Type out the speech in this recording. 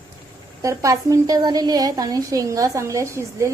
तर 5 मिनिटं झालेली आहेत आणि शेंगा चांगल्या शिजलेल्या.